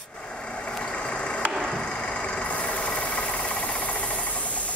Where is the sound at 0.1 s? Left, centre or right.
Left.